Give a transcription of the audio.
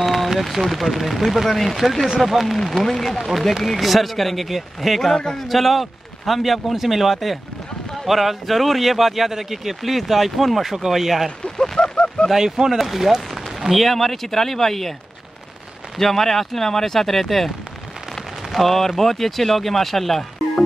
या किसी और डिपार्टमेंट है, कोई पता नहीं। चलते हैं, सिर्फ हम घूमेंगे और देखेंगे कि सर्च करेंगे कि है कहाँ पर। चलो हम भी आपको उनसे मिलवाते हैं। और ज़रूर ये बात याद रखिए कि प्लीज़ the iPhone मत शो यार, the iPhone यार। ये हमारे चित्राली भाई है जो हमारे हॉस्टल में हमारे साथ रहते हैं और बहुत ही अच्छे लोग हैं माशाल्लाह।